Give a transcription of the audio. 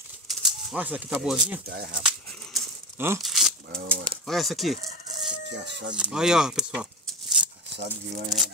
Olha, essa aqui tá boazinha. Tá, é rápido. Hã? Boa. Olha essa aqui. Essa aqui é assado de Olha aí, ó, pessoal. Assado de longe.